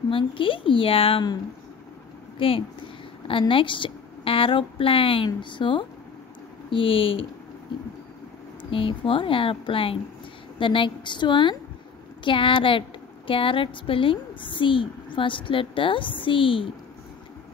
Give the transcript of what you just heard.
Monkey M. Okay. Next aeroplane. So A. A for aeroplane. The next one, carrot. Carrot spelling C. First letter C.